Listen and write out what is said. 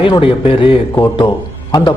பையனுடைய பேரு கோட்டோ. அந்த